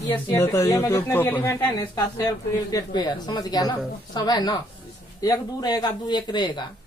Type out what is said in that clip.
ये सेट ए में जितने भी एलिमेंट है ना, इसका self related pair, समझ गया ना, सब है ना, एक दो रहेगा, दो एक रहेगा।